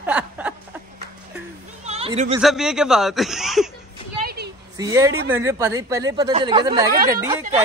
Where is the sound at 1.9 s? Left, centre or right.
Centre.